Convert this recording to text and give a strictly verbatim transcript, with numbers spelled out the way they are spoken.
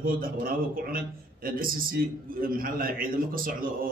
Hood ah waraabo ku cunay S C, maxaa lahay, ciidamo ka socda oo.